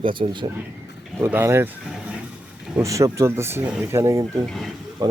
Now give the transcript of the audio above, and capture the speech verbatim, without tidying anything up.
চলছে। তো ধানের উৎসব চলতেছে এখানে কিন্তু।